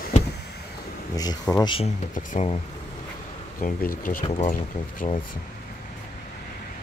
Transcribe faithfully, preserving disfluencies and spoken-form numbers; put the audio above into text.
Дуже хороший, так само автомобіль, кришка багажника відкривається.